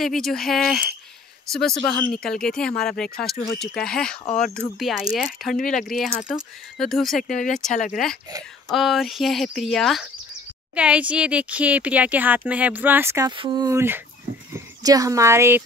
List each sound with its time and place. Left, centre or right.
0.0 s speech: centre
4.2 s speech: left
4.7 s speech: centre
5.6 s speech: left
6.2 s speech: centre
7.2 s speech: left
8.6 s speech: centre